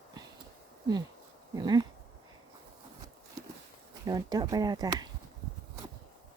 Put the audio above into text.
เห็นไหม โดนเจาะไปแล้วจ้ะ